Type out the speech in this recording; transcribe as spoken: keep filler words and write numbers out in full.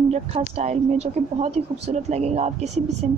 रखा स्टाइल में, जो कि बहुत ही खूबसूरत लगेगा। आप किसी भी सिंपल।